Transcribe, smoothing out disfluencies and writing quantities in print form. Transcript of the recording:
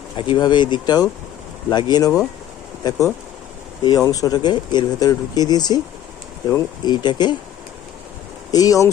একইভাবে এই দিকটাও লাগিয়ে নেব। দেখো এই অংশটাকে এর ভেতরে ঢুকিয়ে দিয়েছি এবং এইটাকে এই অংশ।